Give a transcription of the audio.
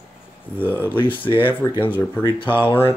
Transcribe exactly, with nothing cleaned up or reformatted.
The, at least the Africans are pretty tolerant.